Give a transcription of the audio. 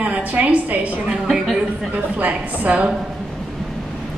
On a train station and we moved the flag, so.